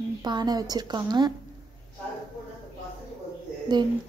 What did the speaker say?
பானை வச்சுருக்காங்க. தென்.